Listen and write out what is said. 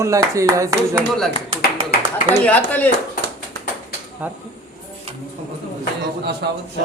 কেমন লাগছে এই আইএসএফ? খুব সুন্দর লাগছে, খুব সুন্দর লাগছে। হাততালি, হাততালি। আর?